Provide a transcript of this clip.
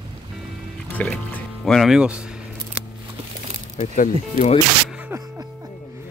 Excelente. Bueno, amigos, ahí está el primo Diego.